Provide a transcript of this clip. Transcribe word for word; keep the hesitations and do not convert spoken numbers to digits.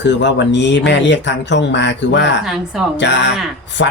คือว่าวันนี้แม่เรียกทางช่องมาคือว่า ทางส่อง จะ มา ฟัน